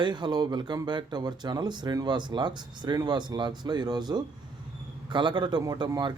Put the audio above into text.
Hi, hello, welcome back to our channel Srinivas vlogs. Srinivas లాక్స్లో ఈరోజు Kalakada tomato market.